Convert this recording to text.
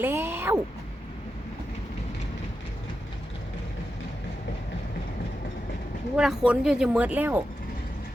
แล้ว พู้นน่ะ คนจนจะหมดแล้ว